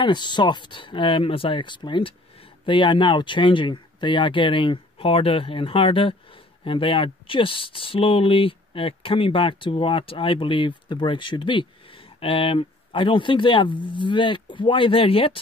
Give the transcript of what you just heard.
Kind of soft, as I explained. They are now changing. They are getting harder and harder, and they are just slowly coming back to what I believe the brakes should be. I don't think they are quite there yet.